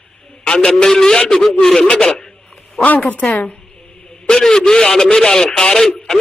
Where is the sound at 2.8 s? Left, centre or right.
Left.